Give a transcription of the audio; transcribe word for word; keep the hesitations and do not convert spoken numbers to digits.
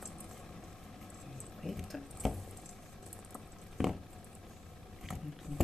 Questo.